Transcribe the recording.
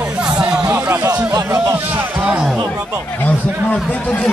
Aos 90 de.